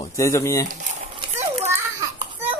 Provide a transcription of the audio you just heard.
这是啥物？这我。